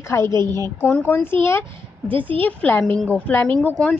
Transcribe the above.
दिखाई गई हैं। कौन कौन सी हैं? जैसे ये फ्लेमिंगो, फ्लेमिंगो कौन